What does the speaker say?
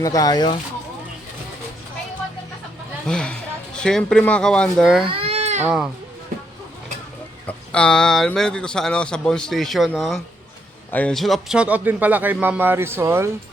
Na tayo. Siyempre mga ka-wonder, meron dito sa ano, sa Bond Station, no. Ayun, shout out din pala kay Mama Marisol.